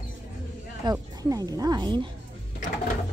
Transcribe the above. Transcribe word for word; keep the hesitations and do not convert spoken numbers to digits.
Oh, nine ninety-nine.